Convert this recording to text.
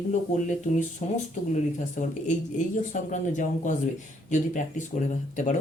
এগুলো করলে তুমি সমস্তগুলো লিখে আসতে পারবে। এই এই সংক্রান্ত যা অঙ্ক আসবে, যদি প্র্যাকটিস করে থাকতে পারো।